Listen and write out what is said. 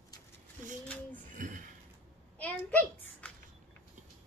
These and paints.